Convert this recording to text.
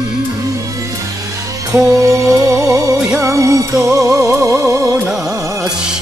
고향 떠나.